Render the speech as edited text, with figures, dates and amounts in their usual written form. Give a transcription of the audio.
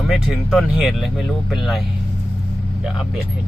ไม่ถึงต้นเหตุเลยไม่รู้เป็นไร เดี๋ยวอัปเดตให้